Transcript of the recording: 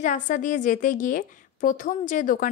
রাস্তা দিয়ে যেতে গিয়ে প্রথম যে দোকান।